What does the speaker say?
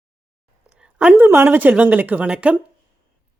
அன்பு மாணவ செல்வங்களுக்கு வணக்கம்.